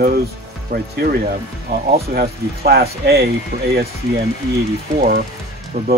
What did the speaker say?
Those criteria also has to be Class A for ASTM E84 for both.